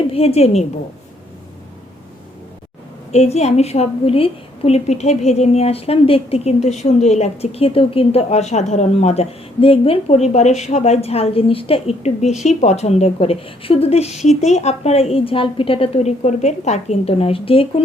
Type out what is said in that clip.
ভেজে নিব। এই যে আমি সবগুলি পুলি পিঠাই ভেজে নিয়ে আসলাম। দেখতে কিন্তু সুন্দরই লাগছে, খেতেও কিন্তু অসাধারণ মজা। দেখবেন পরিবারের সবাই ঝাল জিনিসটা একটু বেশি পছন্দ করে। শুধু যে শীতেই আপনারা এই ঝাল পিঠাটা তৈরি করবেন তা কিন্তু নয়, যে কোনো।